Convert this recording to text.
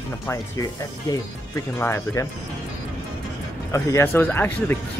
Appliance here everyday freaking lives, okay? Okay, yeah, so it's actually the